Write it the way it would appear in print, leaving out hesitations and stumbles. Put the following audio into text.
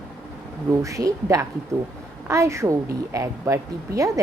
রসিক ডাকিত, আয় সৌরি, একবার টিপিয়া।